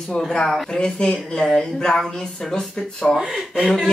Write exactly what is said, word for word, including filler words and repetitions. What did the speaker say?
Sopra prese il, il brownies, lo spezzò e lo